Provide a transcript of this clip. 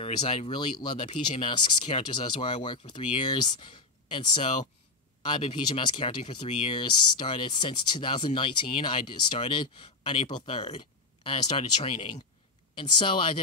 I really love the PJ Masks characters. That's where I worked for 3 years. And so I've been PJ Masks character for 3 years. Started since 2019. I started on April 3rd. And I started training. And so I did.